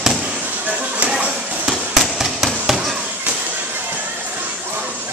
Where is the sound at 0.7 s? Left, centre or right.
Right.